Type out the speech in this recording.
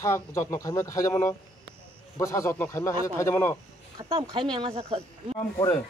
Jotno khaima khaida mano. Bwsa jotno khaima hai khaida mano. Khatam khaima yang sa. কাম করে।